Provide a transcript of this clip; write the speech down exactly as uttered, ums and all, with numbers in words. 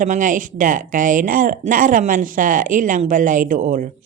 Sa mga isda kay naa- naaraman sa ilang balay duol.